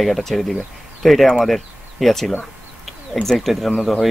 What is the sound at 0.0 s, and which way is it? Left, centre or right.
Speech, centre.